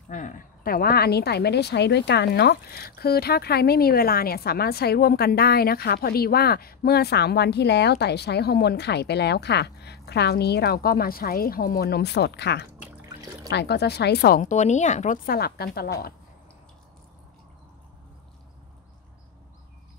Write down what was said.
แต่ว่าอันนี้ไต่ไม่ได้ใช้ด้วยกันเนาะคือถ้าใครไม่มีเวลาเนี่ยสามารถใช้ร่วมกันได้นะคะพอดีว่าเมื่อ3วันที่แล้วไต่ใช้ฮอร์โมนไข่ไปแล้วค่ะคราวนี้เราก็มาใช้ฮอร์โมนนมสดค่ะ ไต่ก็จะใช้2ตัวนี้รดสลับกันตลอด